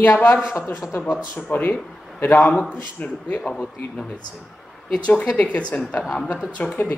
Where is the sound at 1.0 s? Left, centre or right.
Left.